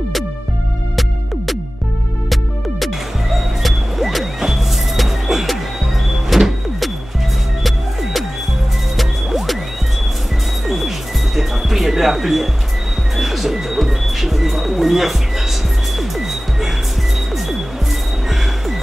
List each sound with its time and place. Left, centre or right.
0.9 s music: centre
2.8 s music: centre
6.3 s vehicle: centre
7.6 s music: centre
10.7 s music: centre
13.1 s bird: centre
16.0 s music: centre
18.3 s train: centre